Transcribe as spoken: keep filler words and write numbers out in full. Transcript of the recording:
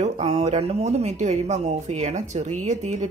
രണ്ട് മൂന്ന് മിനിറ്റ് കഴിയുമ്പോൾ അങ്ങ് ഓഫ് ചെയ്യണം. ചെറിയ തീയിൽ.